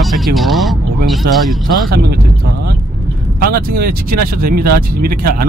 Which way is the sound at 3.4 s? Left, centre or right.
Right.